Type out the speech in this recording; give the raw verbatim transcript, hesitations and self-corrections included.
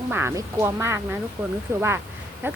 หมาไม่กลัวมากนะทุกคนก็คือว่าถ้า